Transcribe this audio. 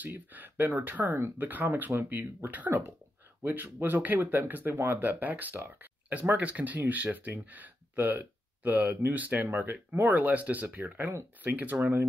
But in return, the comics wouldn't be returnable, which was okay with them because they wanted that backstock. As markets continue shifting, the newsstand market more or less disappeared. I don't think it's around anymore.